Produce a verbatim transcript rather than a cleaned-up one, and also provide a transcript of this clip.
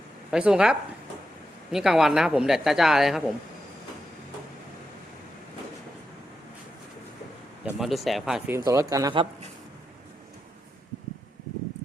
ไฟสูงครับ นี่กลางวันนะครับผมแดดจ้าๆเลยครับผม เดี๋ยวมาดูแสงผ่านฟิล์มตัวรถกันนะครับ